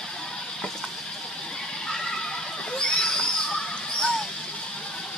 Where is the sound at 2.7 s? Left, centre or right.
Left.